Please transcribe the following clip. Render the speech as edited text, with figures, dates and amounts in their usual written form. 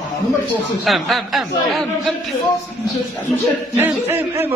M M M M M M M M.